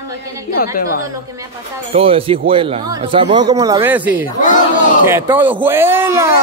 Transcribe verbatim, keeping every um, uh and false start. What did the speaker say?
Aquí en el canal todo lo que me ha pasado. Todo decís juela. O sea, vos como la ves, sí. Que todo juela.